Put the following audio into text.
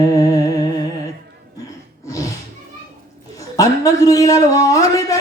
আন-নাজরু ইলাল।